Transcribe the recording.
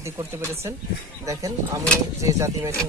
করতে পেরেছেন। দেখেন আমি যে জাতি মেশিন।